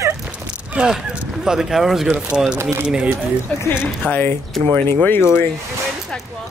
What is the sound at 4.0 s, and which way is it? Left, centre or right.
Speech, left.